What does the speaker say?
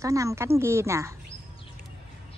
Có 5 cánh ghia nè.